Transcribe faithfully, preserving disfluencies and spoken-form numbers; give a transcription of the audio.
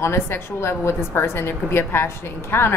On a sexual level with this person. There could be a passionate encounter.